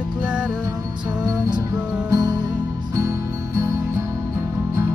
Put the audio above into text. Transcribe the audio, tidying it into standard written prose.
Let 'em turn to birds.